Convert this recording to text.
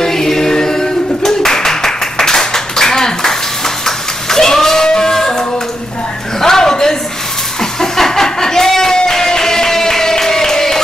You. Oh, there's. Yay!